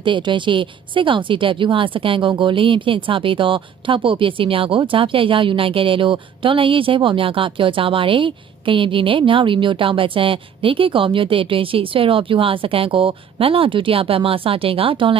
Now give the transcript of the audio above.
အတွင်းရှိစစ်ကောင်စီတပ်ဗျူဟာစခန်းကုန်းကိုလေယာဉ်ဖြင့်ချပေးသောထောက်ပို့ပစ္စည်းများကိုကြားဖြတ်ရယူနိုင်ခဲ့တယ်လို့တော်လှန်ရေးရဲဘော်များကပြောကြားပါတယ်။ကရင်ပြည်နယ်မြဝတီမြို့တောင်ဘက်ခြမ်းလေးကေကော်မြို့သစ်အတွင်းရှိဆွဲတော်ဗျူဟာစခန်းကိုမတ်လဒုတိယပတ်မှစတင်ကဒေါ်လာ